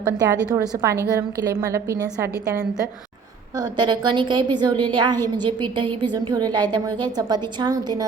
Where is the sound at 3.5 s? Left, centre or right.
Centre.